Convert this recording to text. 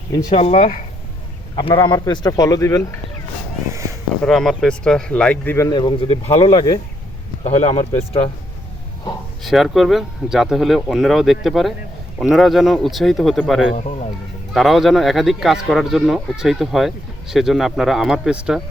ইনশাআল্লাহ আপনারা আমার পেজটা ফলো দিবেন, আপনারা আমার পেজটা লাইক দিবেন এবং যদি ভালো লাগে তাহলে আমার পেজটা শেয়ার করবেন, যাতে হলে অন্যরাও দেখতে পারে, অন্যরাও যেন উৎসাহিত হতে পারে, তারাও যেন একাধিক কাজ করার জন্য উৎসাহিত হয়। সেজন্য আপনারা আমার পেজটা।